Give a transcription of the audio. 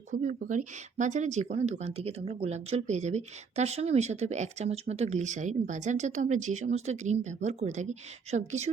খুবই উপকারী। বাজারে যে কোনো দোকান থেকে তোমরা গোলাপ জল পেয়ে যাবে। তার সঙ্গে মেশাতে হবে 1 চামচ মতো গ্লিসারিন। বাজারজাত আমরা যে সমস্ত ক্রিম ব্যবহার করে থাকি সব কিছু।